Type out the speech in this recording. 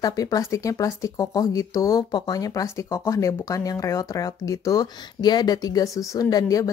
Tapi plastiknya plastik kokoh gitu, pokoknya plastik kokoh deh, bukan yang reot-reot gitu. Dia ada 3 susun dan dia